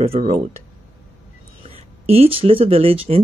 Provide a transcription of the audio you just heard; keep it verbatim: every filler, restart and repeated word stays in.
River Road. Each little village in